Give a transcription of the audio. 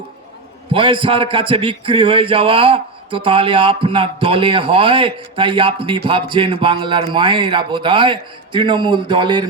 পয়সার কাছে বিক্রি হয়ে যাওয়া তো তাহলে আপনার দলে হয়, তাই আপনি ভাবছেন বাংলার মায়েরা বোধহয় তৃণমূল দলের।